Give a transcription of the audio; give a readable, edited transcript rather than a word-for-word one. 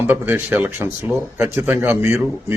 Andhra Pradesh elections లో ఖచ్చితంగా మీరు మీ